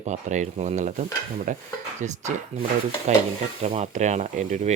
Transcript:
പാത്രമായിരുന്നു എന്നുള്ളത്. നമ്മുടെ ജസ്റ്റ് നമ്മുടെ ഒരു കയ്യിന്റെ അത്ര മാത്രമാണ് അതിന്റെ ഒരു.